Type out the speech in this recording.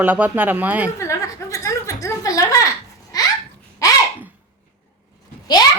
చూడలేకపోతున్నారమ్మా. నువ్వు పిల్లవా? ఏ?